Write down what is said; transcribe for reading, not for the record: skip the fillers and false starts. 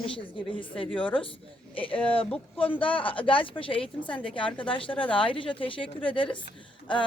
Gibi hissediyoruz. Bu konuda Gazipaşa Eğitim Sen'deki arkadaşlara da ayrıca teşekkür ederiz.